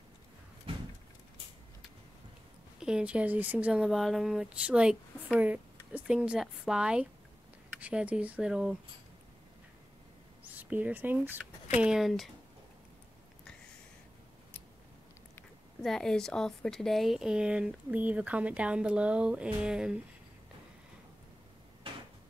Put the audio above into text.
And she has these things on the bottom, which, like, for things that fly, she has these little speeder things. And that is all for today, and leave a comment down below, and.